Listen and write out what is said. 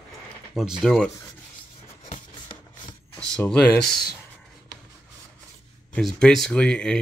Let's do it. So this is basically a